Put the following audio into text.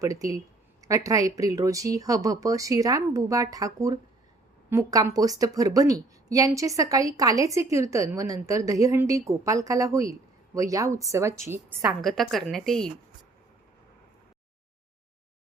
पडतील. 18 एप्रिल रोजी हभप श्रीराम बुबा ठाकूर, मुक्काम पोस्ट परभणी यांचे सकाळी काल्याचे कीर्तन व नंतर दहीहंडी गोपालकाला होईल व या उत्सवाची सांगता करण्यात येईल.